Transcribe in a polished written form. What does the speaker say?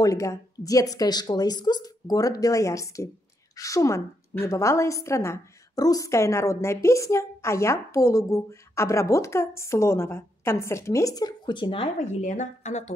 Ольга. Детская школа искусств, город Белоярский. Шуман. Небывалая страна. Русская народная песня «А я по лугу». Обработка Слонова. Концертмейстер Хутинаева Елена Анатольевна.